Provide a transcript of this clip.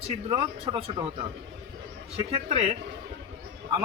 ছিদ্র ছোট ছোট হতে হবে। সেক্ষেত্রে।